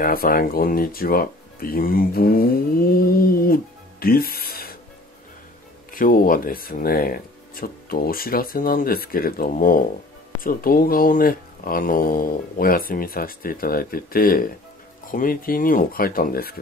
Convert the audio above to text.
皆さんこんにちは。貧乏です。今日はですね、ちょっとお知らせなんですけれども、ちょっと動画をね、お休みさせていただいてて、コミュニティにも書いたんですけ